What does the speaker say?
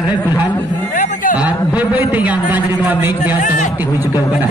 रे फिलहाल और बै बै ते अंदाज रे नोआ मैच रे समाप्ति हो चुका।